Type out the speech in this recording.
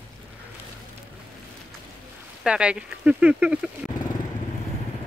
Der er Rikke.